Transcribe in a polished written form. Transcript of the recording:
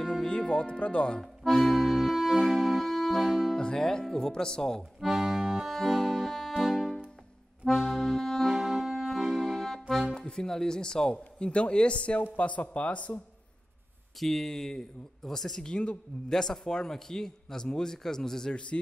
No Mi, volto para Dó. Ré, eu vou para Sol. E finalizo em Sol. Então esse é o passo a passo que você seguindo dessa forma aqui nas músicas, nos exercícios.